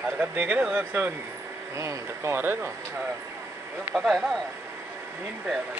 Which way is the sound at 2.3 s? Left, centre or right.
Right.